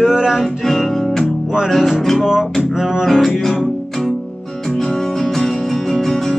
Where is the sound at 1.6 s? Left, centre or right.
Centre.